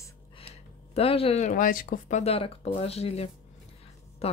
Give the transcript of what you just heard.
Даже жвачку в подарок положили.